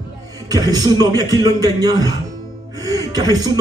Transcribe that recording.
Que a Jesús no había quien lo engañara. Que a Jesús